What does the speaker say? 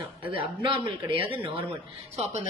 அது அப்நார்மல் கிடையாது, normal. So அப்ப அந்த